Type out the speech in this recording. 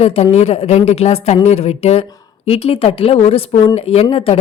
தண்ணீர் 2 கிளாஸ் தண்ணீர் விட்டு இட்லி தட்டில் 1 ஸ்பூன் எண்ணெய்.